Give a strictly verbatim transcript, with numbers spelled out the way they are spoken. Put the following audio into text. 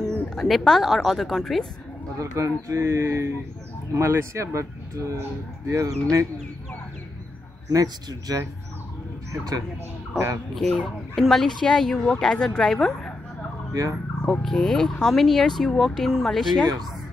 Nepal or other countries? Other country, Malaysia, but uh, their ne- next drive. Okay. In Malaysia, you worked as a driver? Yeah. Okay. How many years you worked in Malaysia? Three years.